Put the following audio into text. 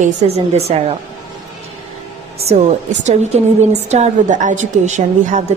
Places in this era. So we can even start with the education. We have the